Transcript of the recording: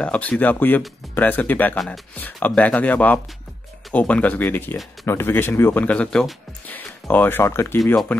अब सीधे आपको ये प्रेस करके बैक आना है। अब बैक आ गया, अब आप ओपन कर सकते हो, देखिए नोटिफिकेशन भी ओपन कर सकते हो और शॉर्टकट की भी ओपन।